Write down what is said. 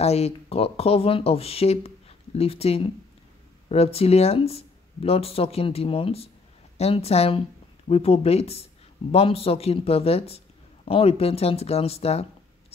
Are a coven of shape-lifting reptilians, blood-sucking demons, end-time reprobates, bum-sucking perverts, unrepentant gangsters.